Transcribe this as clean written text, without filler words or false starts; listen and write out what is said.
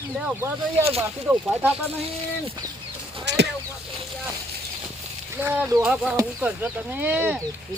લે ઉભા તો યાર, બાકી તો ઉભા થતા નહીં. લે ડોહા ભા, શું કરશો તમે?